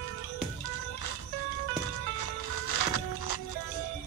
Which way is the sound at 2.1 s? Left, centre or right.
Left.